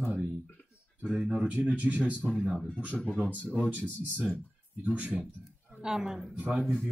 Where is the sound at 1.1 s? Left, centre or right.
Centre.